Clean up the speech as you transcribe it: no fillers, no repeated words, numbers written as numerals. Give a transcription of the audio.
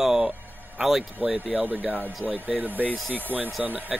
I like to play at the Elder Gods. Like, they the bass sequence on the